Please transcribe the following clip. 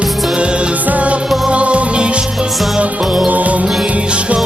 Zapomnisz, zapomnisz.